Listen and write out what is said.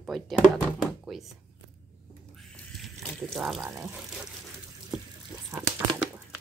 Pode ter andado alguma coisa. Aí tem que lavar, né? Essa água.